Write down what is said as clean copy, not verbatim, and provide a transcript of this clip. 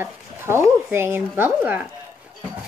Whole thing in bubble wrap.